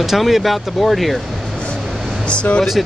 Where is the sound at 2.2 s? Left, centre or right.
Left.